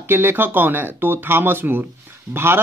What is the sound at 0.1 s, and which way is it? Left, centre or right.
Speech, right.